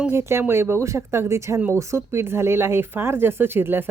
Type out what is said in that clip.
घेतल्यामुळे बघू शकता अगदी छान मौसूद पीठ झालेलं आहे, फार जास्त चिरल्यासारखं.